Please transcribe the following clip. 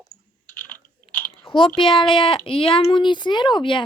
Chłopie, ale ja mu nic nie robię.